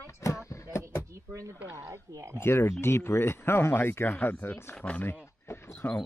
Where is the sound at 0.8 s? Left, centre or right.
Right.